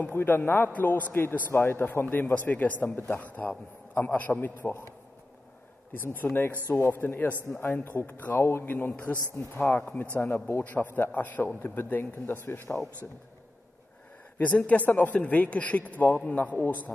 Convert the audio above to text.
Brüder, nahtlos geht es weiter von dem, was wir gestern bedacht haben, am Aschermittwoch. Diesem zunächst so auf den ersten Eindruck traurigen und tristen Tag mit seiner Botschaft der Asche und dem Bedenken, dass wir Staub sind. Wir sind gestern auf den Weg geschickt worden nach Ostern.